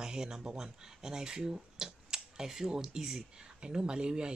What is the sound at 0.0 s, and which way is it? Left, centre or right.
Speech, centre.